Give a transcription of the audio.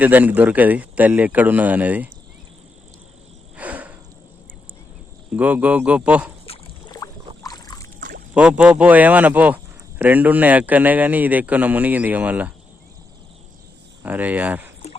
దానికి దొరకది తల్లి ఎక్కడున్నది అనేది. Go go go పో పో పో పో, ఏమన్నా పో. రెండు ఉన్నాయి అక్కడనే, కానీ ఇది ఎక్కడ మునిగింది ఇక మళ్ళా. అరే యార్.